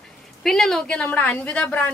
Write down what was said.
പിന്നെ നോക്കിയാൽ നമ്മുടെ അൻവിത ബ്രാൻഡ്.